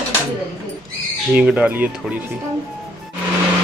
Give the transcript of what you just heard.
हींग डालिए थोड़ी सी।